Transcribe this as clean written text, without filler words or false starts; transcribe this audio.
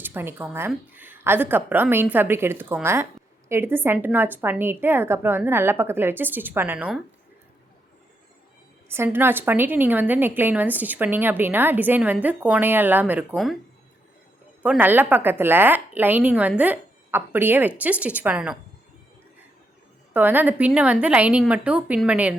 பண்ணிக்கோங்க. அதுக்கப்புறம் main fabric எடுத்துக்கோங்க. எடுத்து சென்டர் நாச் பண்ணிவிட்டு அதுக்கப்புறம் வந்து நல்லா பக்கத்தில் வச்சு ஸ்டிச் பண்ணணும். சென்டர் நாச் பண்ணிவிட்டு நீங்கள் வந்து நெக்லைன் வந்து ஸ்டிச் பண்ணிங்க அப்படின்னா டிசைன் வந்து கோணையாக இல்லாமல் இருக்கும். இப்போது நல்ல பக்கத்தில் லைனிங் வந்து அப்படியே வச்சு ஸ்டிச் பண்ணணும். இப்போ வந்து அந்த பின்னை வந்து லைனிங் மட்டும் பின் பண்ணியிருந்தோம்.